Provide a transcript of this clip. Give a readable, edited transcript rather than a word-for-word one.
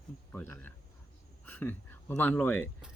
ร้อยเท่าไหร่นะ ประมาณร้อย